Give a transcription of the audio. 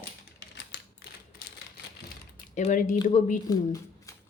এবারে দিয়ে দেবো বিট নুন।